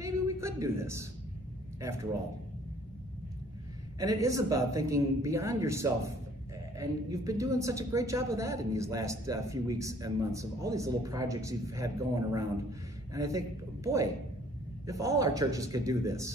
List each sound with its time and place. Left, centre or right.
0.0 s a sound: centre
4.0 s speech: centre
14.9 s speech: centre